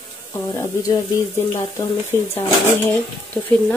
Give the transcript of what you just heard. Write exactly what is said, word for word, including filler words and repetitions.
और अभी जो है बीस दिन बाद तो हमें फिर जाना ही है, तो फिर ना।